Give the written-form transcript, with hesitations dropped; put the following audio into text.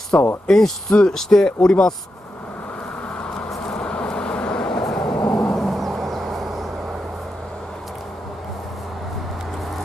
さを演出しております。